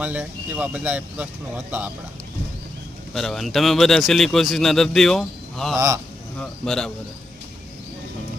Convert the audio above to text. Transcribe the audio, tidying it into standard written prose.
મળે, એવા બધા પ્રશ્નો હતા આપણા. બરાબર. અને તમે બધા સિલિકોસિસના દર્દીઓ? હા. બરાબર.